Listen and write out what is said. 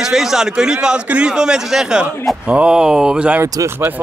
Feeststadion, kunnen niet veel mensen zeggen. Oh, we zijn weer terug bij